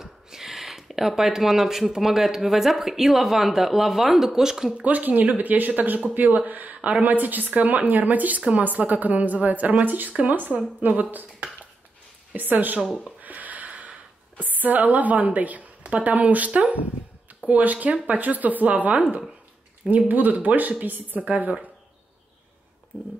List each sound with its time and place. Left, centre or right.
0.0 s speech: centre
4.7 s a woman's voice: right
8.4 s speech: right
8.6 s a woman's voice: right
13.2 s a sound: right
14.4 s a woman's voice: right